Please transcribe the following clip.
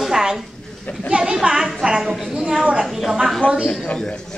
Y además, para lo que viene ahora, que es lo más jodido.